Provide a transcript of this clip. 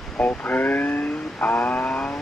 Open out.